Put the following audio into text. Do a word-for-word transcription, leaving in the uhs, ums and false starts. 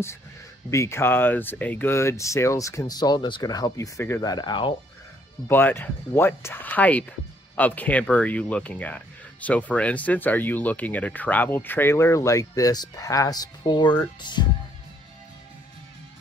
Because a good sales consultant is gonna help you figure that out. But what type of camper are you looking at? So for instance, are you looking at a travel trailer like this Passport?